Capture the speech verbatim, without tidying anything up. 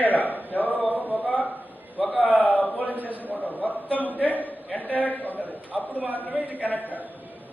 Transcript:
కదా, ఎవరో ఒక ఒక ఒక పోలింగ్ స్టేషన్ ఉంటారు. మొత్తం ఉంటే ఎంటైర్ ఉంటుంది. అప్పుడు మాత్రమే ఇది కనెక్ట్.